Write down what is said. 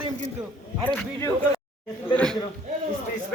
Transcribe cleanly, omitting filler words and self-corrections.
কিন্তু আরে ভিডিও।